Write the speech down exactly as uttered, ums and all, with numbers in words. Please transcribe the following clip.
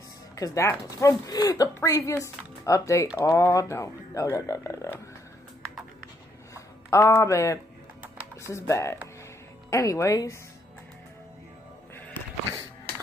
'Cause that was from the previous update. Oh, no. No, no, no, no, no. Oh, man. This is bad. Anyways.